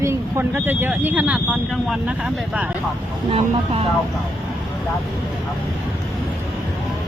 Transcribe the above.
วิ่งคนก็จะเยอะนี่ขนาดตอนกลางวันนะคะบ่ายๆน้ำมะพร้าว เจ้าเก่า ด้านนี้เลยครับ